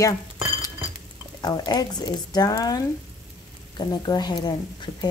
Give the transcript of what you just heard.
Yeah, our eggs is done. Gonna go ahead and prepare.